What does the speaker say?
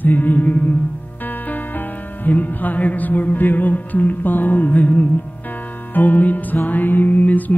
Same. Empires were built and fallen. Only time is.